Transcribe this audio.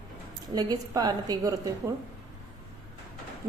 लगेच पारती करतोय गूळ.